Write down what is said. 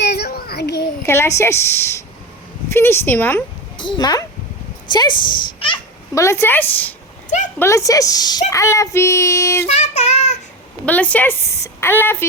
খেলা শেষ, ফিনিশ নি মাম? মাম শেষ, বলো শেষ, বলো শেষ, আল্লাহ হাফিজ, বলো শেষ, আল্লাহ হাফিজ।